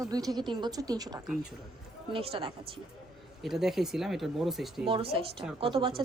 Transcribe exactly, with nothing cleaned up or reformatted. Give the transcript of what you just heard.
দুই থেকে তিন বছর তিনশো টাকা। তিনশো টাকা। নেক্সটটা দেখাচ্ছি। এটা দেখাইছিলাম, এটার বড় সাইজটা। বড় সাইজটা কত বাচ্চা?